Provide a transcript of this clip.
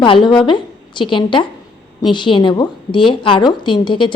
ভালোভাবে চিকেনটা মিশিয়ে নেব, দিয়ে আরও 3 থেকে